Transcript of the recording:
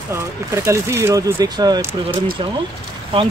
ఇక్కడ కలిసి ఈరోజు దీక్ష ఇప్పుడు విరమించాము.